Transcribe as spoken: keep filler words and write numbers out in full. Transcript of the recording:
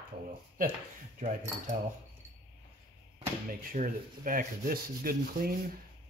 Towel, dry paper towel. And make sure that the back of this is good and clean.